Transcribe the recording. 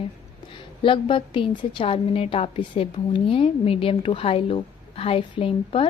लगभग 3 से 4 मिनट आप इसे भूनिए medium to high flame पर।